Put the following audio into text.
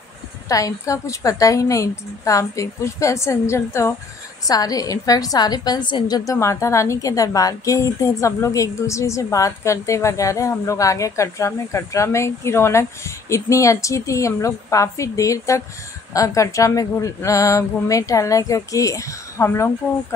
Time का कुछ पता ही नहीं था। कुछ पैसेंजर तो सारे, इनफैक्ट सारे पैसेंजर तो माता रानी के दरबार के ही थे। सब लोग एक दूसरे से बात करते वगैरह। हम लोग आ गए कटरा में। कटरा में की रौनक इतनी अच्छी थी, हम लोग काफ़ी देर तक कटरा में घूमे टहले, क्योंकि हम लोगों को।